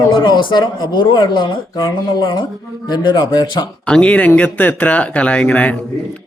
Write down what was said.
ഉള്ളൊരു അവസരം അപൂർവമായിട്ടുള്ളതാണ്, കാണണം എന്നുള്ളതാണ് എന്റെ ഒരു അപേക്ഷ. അങ്ങ് ഈ രംഗത്ത് എത്ര കല ഇങ്ങനെ?